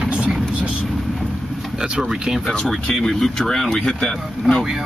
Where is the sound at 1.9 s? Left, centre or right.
Centre.